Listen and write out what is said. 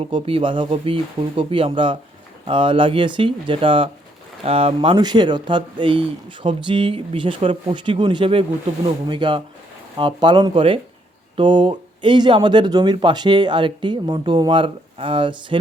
Copy, বাঁধাকপি, ফুলকপি আমরা লাগিয়েছি, যেটা মানুষের অর্থাৎ এই সবজি বিশেষ করে পুষ্টিগুণ হিসেবে গুরুত্বপূর্ণ ভূমিকা পালন করে। তো এই যে আমাদের জমির পাশে আরেকটি মন্টু মামার।